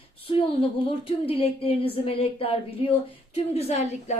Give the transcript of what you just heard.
Su yolunu bulur. Tüm dileklerinizi melekler biliyor. Tüm güzellikler.